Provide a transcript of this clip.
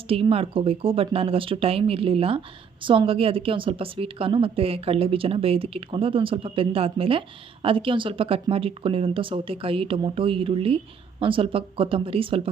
Steam ಮಾಡ್ಕೋಬೇಕು. But ನನಗಷ್ಟು time ಇರಲಿಲ್ಲ. So ಹಂಗಾಗಿ ಅದಕ್ಕೆ ಒಂದು ಸ್ವಲ್ಪ ಸ್ವೀಟ್ ಕಾರ್ನು ಮತ್ತು ಕಡಲೆ ಬೀಜನ ಬೇಯೋದಕ್ಕೆ ಇಟ್ಕೊಂಡು ಅದೊಂದು ಸ್ವಲ್ಪ ಬೆಂದಾದಮೇಲೆ ಅದಕ್ಕೆ ಒಂದು ಸ್ವಲ್ಪ ಕಟ್ ಮಾಡಿ ಇಟ್ಕೊಂಡಿರೋಂಥ ಸೌತೆಕಾಯಿ, ಟೊಮೊಟೊ, ಈರುಳ್ಳಿ, ಒಂದು ಸ್ವಲ್ಪ ಕೊತ್ತಂಬರಿ, ಸ್ವಲ್ಪ.